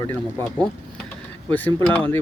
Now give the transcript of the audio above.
வாட்டி நம்ம பார்ப்போம். இப்போ சிம்பிளாக வந்து.